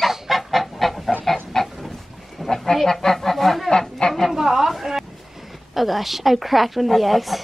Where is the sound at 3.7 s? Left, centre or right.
Left.